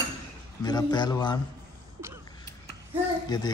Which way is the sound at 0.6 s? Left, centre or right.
Centre.